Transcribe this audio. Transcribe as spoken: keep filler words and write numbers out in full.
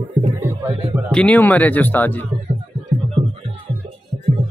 किन्नी उम्र है जी उस्ताद जी?